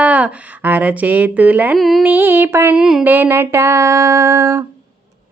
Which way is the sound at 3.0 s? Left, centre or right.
Right.